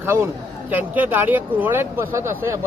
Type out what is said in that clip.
खाऊन त्यांचे दाढी कुरवळ्यात बसत असे.